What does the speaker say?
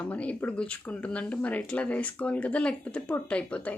ఇప్పుడు గుచ్చుకుంటుందంటే మరి ఎట్లా వేసుకోవాలి కదా, లేకపోతే పొట్టు అయిపోతాయి.